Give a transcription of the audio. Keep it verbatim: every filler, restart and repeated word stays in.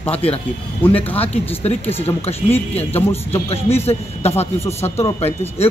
बातें रखी। उन्होंने कहा कि जिस तरीके से जम्मू कश्मीर के जम्मू जम्मू कश्मीर से दफ़ा तीन सौ सत्तर और पैंतीस ए।